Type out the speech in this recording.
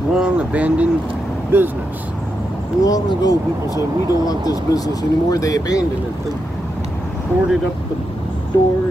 Long abandoned business. Long ago, people said, we don't want this business anymore. They abandoned it. They boarded up the door.